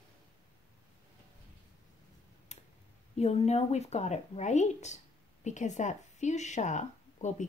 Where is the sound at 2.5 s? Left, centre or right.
Left.